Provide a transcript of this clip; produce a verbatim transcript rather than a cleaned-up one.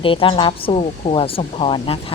ดีต้อนรับสู่ครัวสมพรนะคะ